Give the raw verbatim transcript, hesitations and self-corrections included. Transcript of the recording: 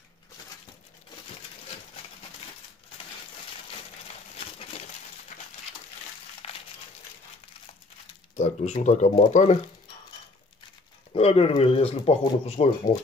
Так, то есть вот так обмотали. Ну, я говорю, если в походных условиях, можете.